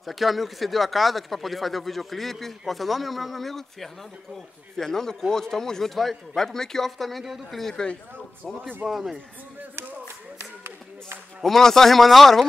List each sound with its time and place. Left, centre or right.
0.0 s speech: centre
7.7 s speech: centre
8.8 s speech: centre
11.4 s speech: centre